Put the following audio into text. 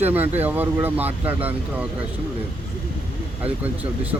అంటే ఎవరు కూడా మాట్లాడడానికి అవకాశం లేదు. అది కొంచెం డిస్టర్బ్.